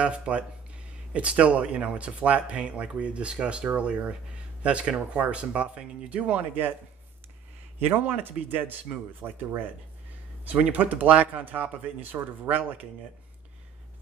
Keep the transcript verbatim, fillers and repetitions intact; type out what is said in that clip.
But it's still, a, you know, it's a flat paint like we had discussed earlier. That's gonna require some buffing, and you do wanna get, you don't want it to be dead smooth like the red. So when you put the black on top of it and you're sort of relicing it,